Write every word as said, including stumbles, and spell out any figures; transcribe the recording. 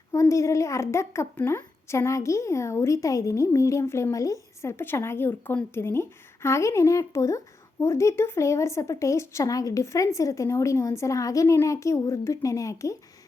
ಒಂದು ಇದರಲ್ಲಿ ಅರ್ಧ ಕಪ್ನ ಚೆನ್ನಾಗಿ ಹುರಿತಾ ಇದ್ದೀನಿ. ಮೀಡಿಯಮ್ ಫ್ಲೇಮಲ್ಲಿ ಸ್ವಲ್ಪ ಚೆನ್ನಾಗಿ ಹುರ್ಕೊತಿದ್ದೀನಿ. ಹಾಗೆ ನೆನೆ ಹಾಕ್ಬೋದು. ಹುರಿದಿದ್ದು ಫ್ಲೇವರ್ ಸ್ವಲ್ಪ ಟೇಸ್ಟ್ ಚೆನ್ನಾಗಿ ಡಿಫ್ರೆನ್ಸ್ ಇರುತ್ತೆ ನೋಡಿ. ನೀವು ಒಂದ್ಸಲ ಹಾಗೆ ನೆನೆ ಹಾಕಿ, ಹುರಿದ್ಬಿಟ್ಟು ನೆನೆ ಹಾಕಿ.